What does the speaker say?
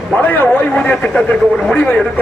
பழைய ஓய்வூதிய திட்டத்திற்கு ஒரு முடிவை எடுக்க.